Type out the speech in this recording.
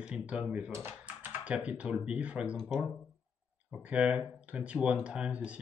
Clinton with a capital B, for example. Okay, 21 times, you see.